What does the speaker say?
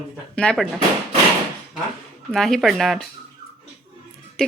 नाही पडणार. हा? नाही पडणार. ते.